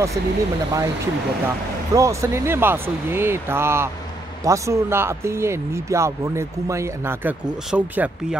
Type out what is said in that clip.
စနေနေ့မနက်ပိုင်းဖြစ်ပြီပေါ့ဗျာ။အဲ့တော့စနေနေ့မှာဆိုရင်ဒါဘာစီလိုနာအသင်းရဲ့နည်းပြရိုနယ်ကူမန်ရဲ့အနာဂတ်ကိုအဆုံးဖြတ်ပေးရ